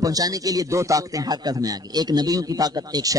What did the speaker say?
पहुंचाने के लिए दो ताकतें हरकत में आ गई, एक नबियों की ताकत, एक।